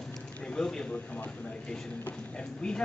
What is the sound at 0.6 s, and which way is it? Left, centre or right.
Speech, centre.